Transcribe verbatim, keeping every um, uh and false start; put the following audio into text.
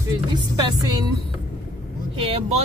This person here bought.